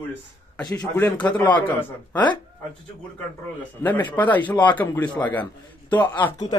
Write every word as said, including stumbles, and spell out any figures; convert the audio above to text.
अच्छा यह गुड़न खतर लाकम। हाँ, नह मे पता यह लाकम गुड़िस लगान। तो अत कोता।